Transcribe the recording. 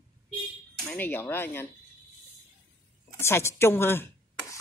Máy này dọn rất là nhanh. Xài chung ha.